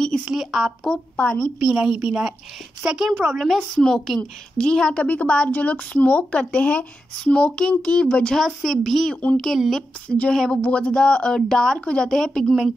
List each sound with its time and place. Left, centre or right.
0.3 s speech: centre
1.1 s speech: centre
1.6 s a woman's voice: centre
4.2 s speech: centre
8.4 s speech: centre
9.1 s speech: centre
10.3 s speech: centre
10.6 s speech: centre